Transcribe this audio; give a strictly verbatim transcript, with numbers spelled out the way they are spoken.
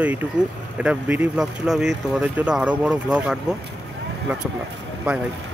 এইটুকু, এটা mini vlog ছিল। আমি তোমাদের জন্য আরও বড় ভ্লগ আনবো। Lots of love, bye bye.